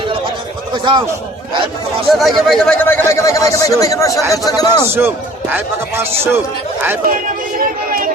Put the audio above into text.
কত কইছাও? 500, 500।